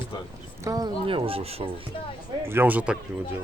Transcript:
Да не, уже что уже. Я уже так пиво делал.